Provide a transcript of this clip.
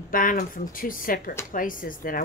Buying them from two separate places that I